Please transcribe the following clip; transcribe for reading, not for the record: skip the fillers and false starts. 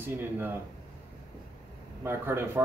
Seen in myocardial infarction.